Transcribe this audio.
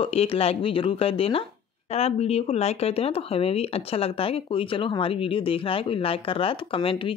तो एक लाइक भी ज़रूर कर देना। अगर आप वीडियो को लाइक करते हो ना तो हमें भी अच्छा लगता है कि कोई चलो हमारी वीडियो देख रहा है, कोई लाइक कर रहा है, तो कमेंट भी।